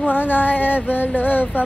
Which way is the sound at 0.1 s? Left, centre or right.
Left.